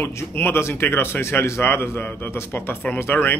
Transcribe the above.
Uma das integrações realizadas das plataformas da Rainbow.